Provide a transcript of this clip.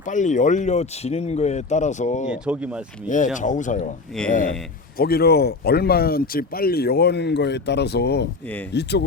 빨리 열려지는 거에 따라서 예, 저기 말씀이시죠? 예, 좌우사요. 예. 거기로 얼마인지 빨리 여는 거에 따라서 예. 이쪽.